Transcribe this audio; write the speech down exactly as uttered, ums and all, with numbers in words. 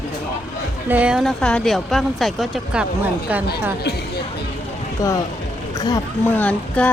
แล้วนะคะ เดี๋ยวป้าคำใสก็จะกลับเหมือนกันค่ะ ก็กลับเหมือนกัน